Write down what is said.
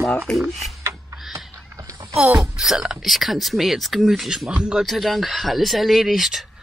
Machen. Oh, ich kann es mir jetzt gemütlich machen, Gott sei Dank. Alles erledigt.